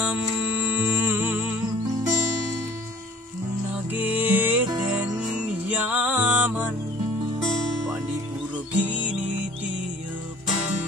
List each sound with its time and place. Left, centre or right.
0.8 s music: centre
3.9 s music: centre
8.7 s music: centre